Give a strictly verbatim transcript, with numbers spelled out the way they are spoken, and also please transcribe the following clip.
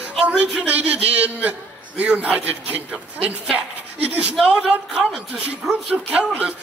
Originated in the United Kingdom. In fact, it is not uncommon to see groups of carolers.